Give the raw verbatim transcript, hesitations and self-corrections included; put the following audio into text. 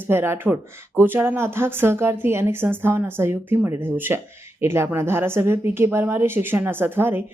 રાઠોડ કોચાળાના અથાગ સહકારથી, અનેક સંસ્થાઓના સહયોગથી મળી રહ્યું છે. એટલે આપણા ધારાસભ્ય પી કે પરમારે શિક્ષણના સથવારે.